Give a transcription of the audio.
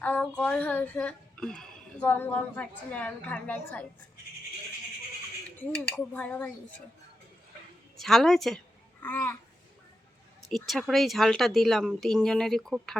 আমার গরম হয়েছে, গরম গরম খাচ্ছি না, আমি ঠান্ডায় খাই। খুব ভালো বানিয়েছে। ঝাল হয়েছে? হ্যাঁ। ইচ্ছা করেই ঝালটা দিলাম, তিনজনেরই খুব।